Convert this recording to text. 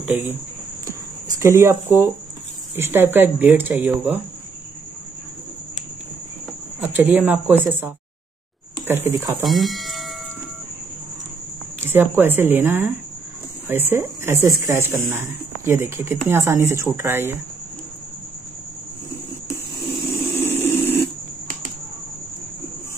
छूटेगी। इसके लिए आपको इस टाइप का एक ब्लेड चाहिए होगा। अब चलिए मैं आपको इसे साफ करके दिखाता हूँ। इसे आपको ऐसे लेना है और इसे ऐसे स्क्रैच करना है। ये देखिए कितनी आसानी से छूट रहा है ये।